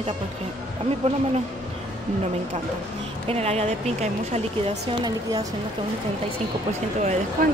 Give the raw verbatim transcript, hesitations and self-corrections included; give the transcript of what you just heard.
Porque a mí por lo menos no me encanta. En el área de Pink hay mucha liquidación, hay liquidación hasta un setenta y cinco por ciento de descuento.